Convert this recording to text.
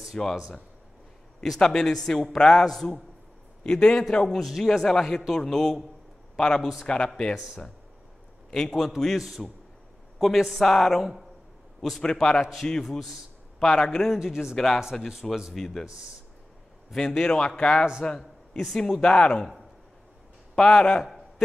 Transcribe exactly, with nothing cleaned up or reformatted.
Preciosa. Estabeleceu o prazo e, dentre alguns dias, ela retornou para buscar a peça. Enquanto isso, começaram os preparativos para a grande desgraça de suas vidas. Venderam a casa e se mudaram para